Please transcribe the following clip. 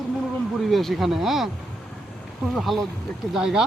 মনোরম পরিবেশ এখানে, হ্যাঁ, খুবই ভালো একটা জায়গা।